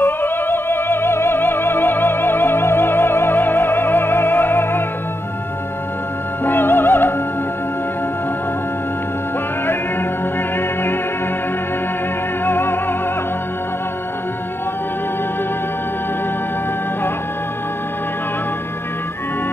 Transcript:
(no speech)